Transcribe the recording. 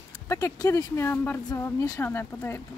Tak jak kiedyś miałam bardzo mieszane.